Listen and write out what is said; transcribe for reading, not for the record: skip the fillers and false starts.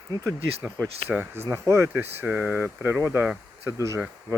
Ну, тут дійсно хочеться знаходитись, природа — це дуже важливо.